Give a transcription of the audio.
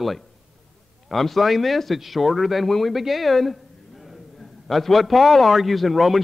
I'm saying this, it's shorter than when we began. That's what Paul argues in Romans.